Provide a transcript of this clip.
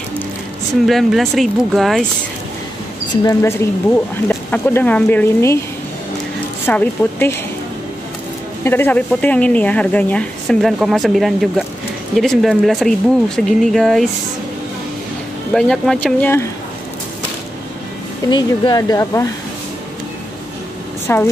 19.000 guys. 19.000. Aku udah ngambil ini sawi putih. Ini tadi sawi putih yang ini ya harganya 9,9 juga. Jadi 19.000 segini guys. Banyak macamnya. Ini juga ada apa? Sawi.